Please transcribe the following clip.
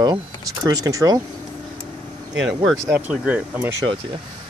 It's cruise control, and it works absolutely great. I'm going to show it to you.